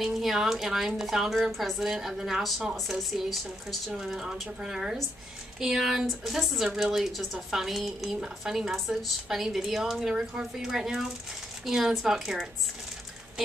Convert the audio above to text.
Cunningham, and I'm the founder and president of the National Association of Christian Women Entrepreneurs. And this is a really just a funny message, funny video I'm going to record for you right now. And it's about carrots.